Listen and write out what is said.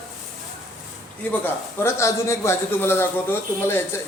ही बघा, परत अजून एक भाजी तुम्हाला दाखवतो. तुम्हाला याच्या.